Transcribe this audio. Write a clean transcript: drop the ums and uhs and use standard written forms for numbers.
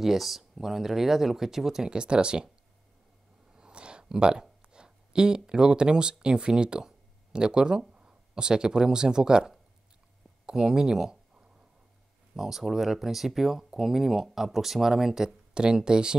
10. Bueno, en realidad el objetivo tiene que estar así. Vale. Y luego tenemos infinito, ¿de acuerdo? O sea que podemos enfocar como mínimo, vamos a volver al principio, como mínimo aproximadamente 35.